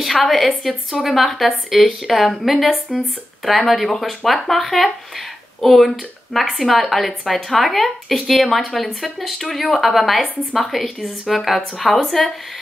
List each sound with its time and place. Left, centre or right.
0.0 s a woman's voice: centre